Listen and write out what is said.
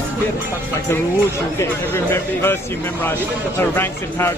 Like the rewards you'll get every verse you memorize, her ranks in paradise.